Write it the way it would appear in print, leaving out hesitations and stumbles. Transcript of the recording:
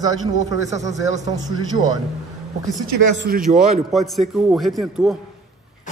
De novo para ver se essas velas estão sujas de óleo. Porque se tiver suja de óleo, pode ser que o retentor